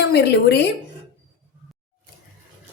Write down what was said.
ಇರಲಿ ಉರಿ.